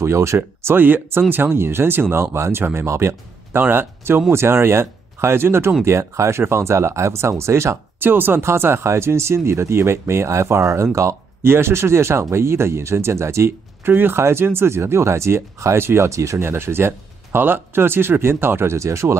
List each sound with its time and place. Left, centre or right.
0.0 s speech: right
0.7 s speech: right
3.5 s speech: right
5.9 s speech: right
8.0 s speech: right
11.4 s speech: right
13.5 s speech: right
14.8 s speech: right
18.8 s speech: right